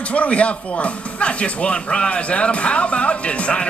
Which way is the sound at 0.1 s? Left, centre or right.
Left.